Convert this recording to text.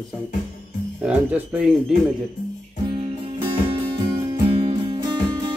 Song. And I'm just playing in D major.